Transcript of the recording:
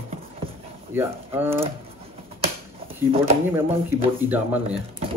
Ya, keyboard ini memang keyboard idaman ya.